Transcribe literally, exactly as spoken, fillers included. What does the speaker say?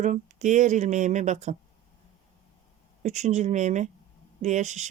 Diğer ilmeğimi bakın. Üçüncü ilmeğimi diğer şişime.